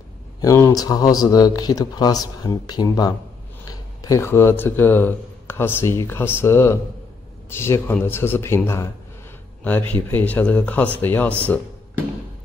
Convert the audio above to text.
用 Xhouse 的 K2 Plus 平板，配合这个 COS 1、COS 2机械款的测试平台，来匹配一下这个 COS 的钥匙。